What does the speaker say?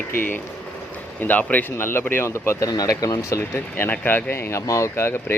இன்னைக்கு இந்த ஆப்ரேஷன் நல்லபடியாக வந்து பார்த்தீங்கன்னா நடக்கணும்னு சொல்லிட்டு எனக்காக, எங்கள் அம்மாவுக்காக ப்ரே.